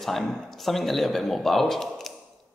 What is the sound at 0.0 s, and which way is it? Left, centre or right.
A man's voice, centre.